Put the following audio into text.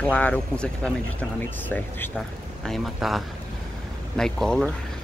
Claro, com os equipamentos de treinamento certos, tá? A Emma tá na e-collar.